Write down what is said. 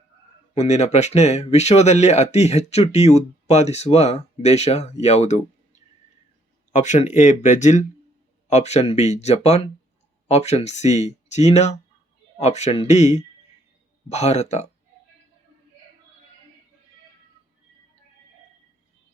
ಮುಂದಿನ ಪ್ರಶ್ನೆ, ವಿಶ್ವದಲ್ಲಿ ಅತಿ ಹೆಚ್ಚು ಟೀ ಉತ್ಪಾದಿಸುವ ದೇಶ ಯಾವುದು? Option A Brazil, option B Japan, option C China, option D Bharat.